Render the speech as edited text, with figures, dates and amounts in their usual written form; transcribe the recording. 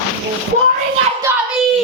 Boring আইতো আমি।